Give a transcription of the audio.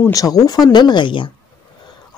شغوفا للغاية.